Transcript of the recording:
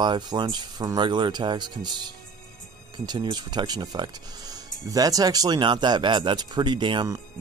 Flinch from regular attacks, continuous protection effect. That's actually not that bad. That's pretty damn